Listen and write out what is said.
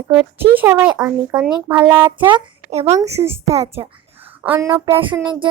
করছি সবাই অনেক অনেক ভালো আছো এবং সুস্থ আছো। অন্নপ্রাশনের জন্য।